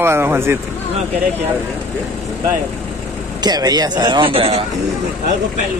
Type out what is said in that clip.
Va, don Juancito? No, querés que hable. Vaya. Qué belleza de hombre, va. Algo peludo.